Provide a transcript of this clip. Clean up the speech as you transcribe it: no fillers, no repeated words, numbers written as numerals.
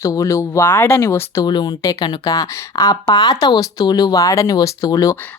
వస్తువులు, వాడని వస్తువులు ఉంటే కనుక ఆ పాత వస్తువులు, వాడని వస్తువులు.